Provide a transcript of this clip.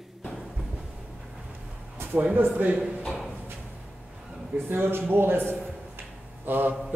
For industry research, more or less.